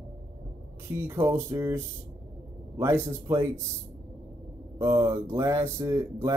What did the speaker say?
Key coasters, license plates, glass.